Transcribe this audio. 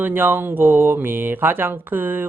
영곰이 가장 크고.